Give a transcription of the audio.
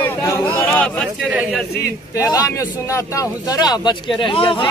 हूँ जरा बच के रह यजीद, पैगाम ये सुनाता हूँ जरा बच के रह यजीद।